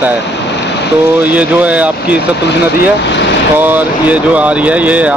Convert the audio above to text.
है। तो ये जो है आपकी सतलुज नदी है और ये जो आ रही है ये।